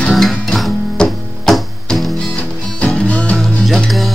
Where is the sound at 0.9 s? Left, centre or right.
Centre.